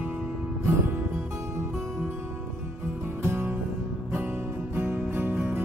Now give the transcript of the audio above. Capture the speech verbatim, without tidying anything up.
(no speech)